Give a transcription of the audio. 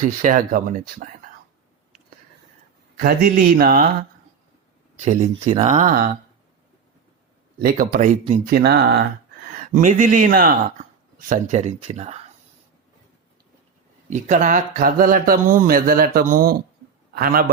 శిష్య గమనించిన ఆయన కదిలినా, చలించినా, లేక ప్రయత్నించినా, మెదిలినా, సంచరించినా. ఇక్కడ కదలటము మెదలటము.